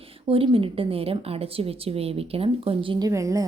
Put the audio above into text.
1 minute നേരം അടച്ചു വെച്ച് വേവിക്കണം. കൊഞ്ചിന്റെ വെള്ളം.